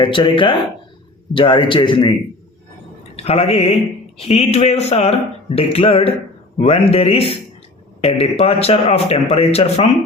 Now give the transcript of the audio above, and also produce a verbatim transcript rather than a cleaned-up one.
హెచ్చరిక జారీ చేసింది. అలాగే heat waves are declared when there is a departure of temperature from.